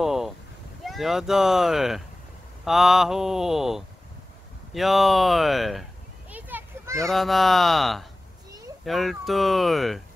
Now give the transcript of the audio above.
여덟, 아홉, 열, 11, 12.